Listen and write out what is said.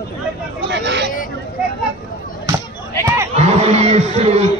आदरणीय Shri.